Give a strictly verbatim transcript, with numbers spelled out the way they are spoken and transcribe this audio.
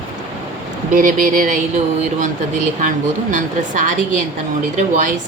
ಬೇರೆ ಬೇರೆ ರೈಲು ಇರುವಂಥದ್ದು ಇಲ್ಲಿ ಕಾಣ್ಬೋದು. ನಂತರ ಸಾರಿಗೆ ಅಂತ ನೋಡಿದರೆ ವಾಯು.